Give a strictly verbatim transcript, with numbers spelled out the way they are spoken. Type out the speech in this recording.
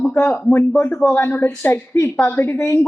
നമുക്ക് മുൻപോട്ട് പോകാനുള്ള ഒരു ശക്തി പകരുകയും.